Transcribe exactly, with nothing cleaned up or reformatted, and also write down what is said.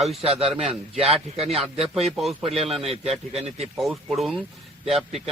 बावीसच्या दरम्यान ज्या ठिकाणी अद्यापही पाऊस पडलेला नाही, त्या ठिकाणी ते पाऊस पडून त्या पिकां.